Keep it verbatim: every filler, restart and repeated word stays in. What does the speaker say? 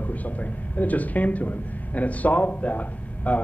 or something, and it just came to him, and it solved that. Uh,